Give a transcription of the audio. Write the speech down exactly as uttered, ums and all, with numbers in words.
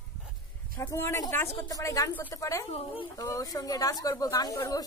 ঠাকুমা অনেক ডান্স করতে পারে, গান করতে পারে, তো ওর সঙ্গে ডান্স করবো, গান করবো।